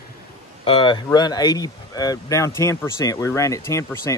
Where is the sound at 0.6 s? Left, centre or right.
Centre.